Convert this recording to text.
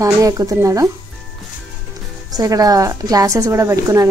ఎక్కుతున్నాడు. So ఇక్కడ glasses కూడా పెట్టుకున్నాడు.